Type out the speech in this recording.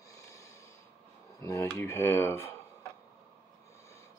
Now you have